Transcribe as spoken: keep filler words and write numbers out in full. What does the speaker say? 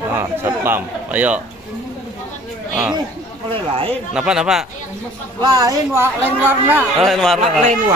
Ah, satpam, ayo. Ah. Lain. Napa, napa? Lain, wa, lain warna. Oh, lain warna. Lain.